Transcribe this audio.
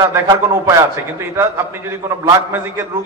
দেখার কোনো উপায় আছে, কিন্তু এটা আপনি যদি কোনো ব্ল্যাক ম্যাজিকের রোগী।